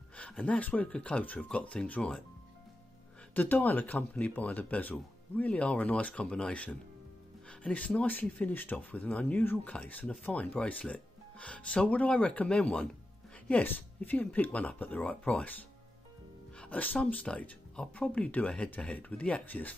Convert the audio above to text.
And that's where Geckota have got things right. The dial accompanied by the bezel really are a nice combination, and it's nicely finished off with an unusual case and a fine bracelet. So would I recommend one? Yes, if you can pick one up at the right price. At some stage, I'll probably do a head-to-head with the Axios.